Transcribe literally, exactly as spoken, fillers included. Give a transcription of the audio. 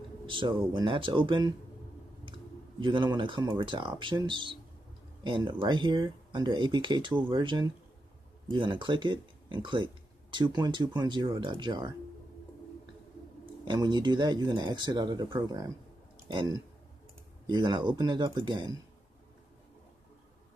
So when that's open, you're gonna wanna come over to options, and right here under A P K tool version, you're gonna click it and click two point two point zero dot jar. And when you do that, you're gonna exit out of the program and you're gonna open it up again.